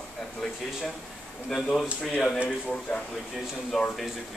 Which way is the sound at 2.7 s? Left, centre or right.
Left.